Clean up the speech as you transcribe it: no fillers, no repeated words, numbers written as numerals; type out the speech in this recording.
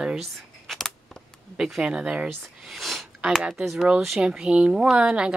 Big fan of theirs. I got this rose champagne one. I got